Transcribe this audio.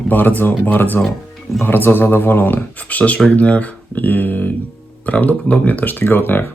Bardzo, bardzo, bardzo zadowolony. W przyszłych dniach i prawdopodobnie też tygodniach.